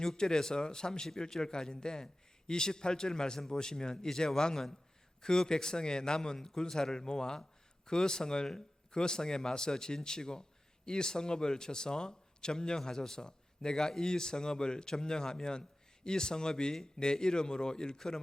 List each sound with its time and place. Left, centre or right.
0.0 s a man's voice: centre